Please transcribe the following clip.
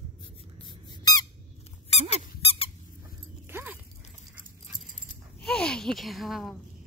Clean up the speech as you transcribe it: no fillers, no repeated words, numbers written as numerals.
Come on. Come on. There you go.